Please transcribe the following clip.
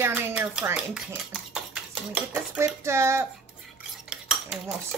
Down in your frying pan. So let me get this whipped up and we'll